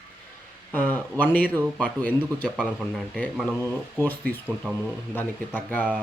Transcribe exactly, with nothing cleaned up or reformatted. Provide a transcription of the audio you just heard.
One year పాటు ఎందుకు చెప్పాలనుకున్నా అంటే, మనము కోర్స్ తీసుకుంటాము, దానికి తగ్గ.